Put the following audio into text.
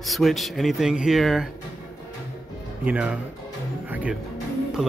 Switch anything here. You know, I could pull